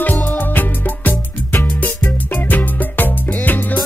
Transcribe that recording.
More. Ain't.